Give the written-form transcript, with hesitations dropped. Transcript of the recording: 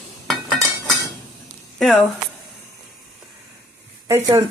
You know, it's a